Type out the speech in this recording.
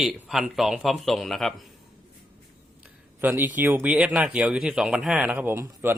1,200พร้อมส่งนะครับ ส่วน EQ BS หน้าเขียวอยู่ที่2,500นะครับผมส่วน